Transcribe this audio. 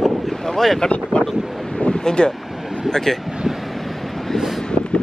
வாயா, கடலுக்கு பாட்டு வந்துருவோம். எங்க? ஓகே.